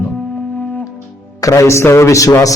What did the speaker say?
ക്രൈസ്തവ വിശ്വാസ.